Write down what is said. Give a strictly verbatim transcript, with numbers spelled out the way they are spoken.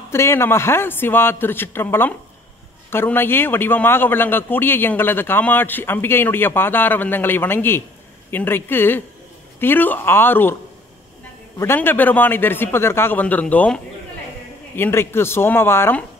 மாத்ரே நமக. சிவா திருச்சிற்றம்பலம். கருணையே வடிவமாக விளங்கக்கூடிய எங்களது காமாட்சி அம்பிகையினுடைய பாதார வந்தங்களை வணங்கி இன்றைக்கு திரு ஆரூர் விடங்க பெருமானை தரிசிப்பதற்காக வந்திருந்தோம். இன்றைக்கு சோமவாரம்.